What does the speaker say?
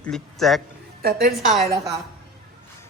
ลิกแจ็ค แต่เต้นชายนะคะ